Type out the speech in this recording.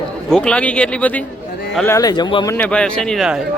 ભૂખ લાગી ગઈ એટલી બધી? હાલે હાલે, જમવા મને ભાઈ શેની રાહ?